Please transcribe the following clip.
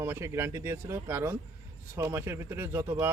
মাসের গ্যারান্টি দিয়েছিল, কারণ 6 মাসের ভিতরে যতবার।